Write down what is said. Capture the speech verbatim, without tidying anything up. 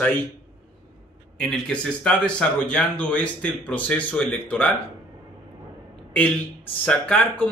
Ahí, en el que se está desarrollando este proceso electoral, el sacar como